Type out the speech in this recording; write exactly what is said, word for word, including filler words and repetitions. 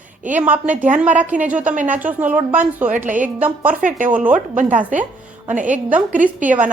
એ માપને ધ્યાનમાં રાખીને જો તમે નાચોસનો લોટ બાંધશો એટલે એકદમ પરફેક્ટ એવો લોટ બંધાશે અને એકદમ ક્રિસ્પી એવા.